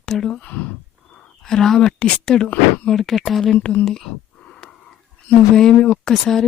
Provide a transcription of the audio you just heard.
రాబట్టిస్తాడు. వాడికి ఆ టాలెంట్ ఉంది. నువ్వేమి ఒక్కసారి.